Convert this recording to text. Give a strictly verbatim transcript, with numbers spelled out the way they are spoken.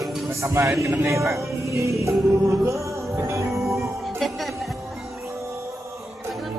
Tambahin kena lah.